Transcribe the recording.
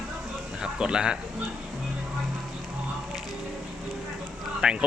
นะครับ กดแล้วฮะ แต่งครบ